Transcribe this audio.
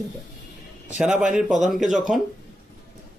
সেনাবাহিনীর প্রধানকে যখন